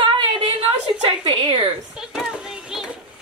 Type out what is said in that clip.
Sorry, I didn't know she checked the ears.